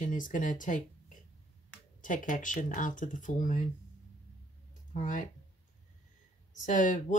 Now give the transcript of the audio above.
Is going to take action after the full moon. All right. So what